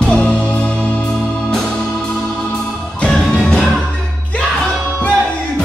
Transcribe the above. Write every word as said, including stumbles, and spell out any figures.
Give me all you got, baby.